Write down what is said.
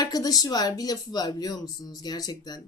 Arkadaşı var, bir lafı var biliyor musunuz gerçekten?